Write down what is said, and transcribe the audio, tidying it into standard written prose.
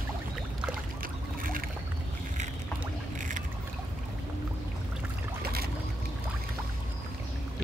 (no speech)